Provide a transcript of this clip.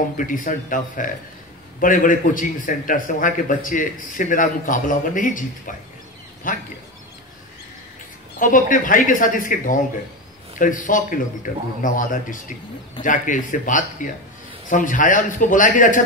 Competition tough है, बड़े बड़े कोचिंग सेंटर से वहां के बच्चे से मेरा मुकाबला होगा, नहीं जीत पाएंगे, भाग गया। अब अपने भाई के साथ इसके गांव गए, करीब 100 किलोमीटर दूर नवादा डिस्ट्रिक्ट में, जाके इससे बात किया, समझाया और इसको बोला कि अच्छा।